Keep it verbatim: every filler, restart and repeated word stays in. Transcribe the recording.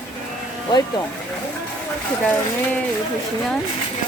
월동. 그 다음에 여기 보시면.